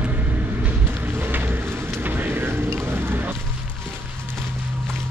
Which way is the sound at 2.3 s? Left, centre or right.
Right.